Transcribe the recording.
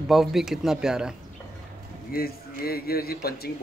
बफ भी कितना प्यारा है। ये पंचिंग।